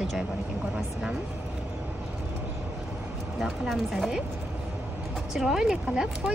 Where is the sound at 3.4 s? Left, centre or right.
Centre.